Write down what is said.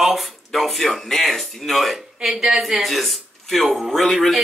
Mouth don't feel nasty. You know, it doesn't. It just feel really, really